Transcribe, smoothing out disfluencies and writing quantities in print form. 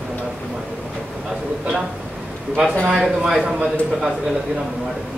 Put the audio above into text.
අමාත්‍යතුමා ප්‍රකාශ කළා. විපක්ෂ නායකතුමා ඒ සම්බන්ධව ප්‍රකාශ කරලා තියෙනවා මොනවට.